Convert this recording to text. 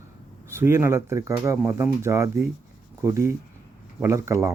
சுயநலத்திற்காக மதம், ஜாதி, கொடி வளர்க்கலாம்.